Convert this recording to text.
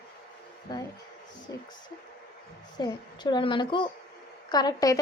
5 6 7. చూడండి మనకు కరెక్ట్ అయితే.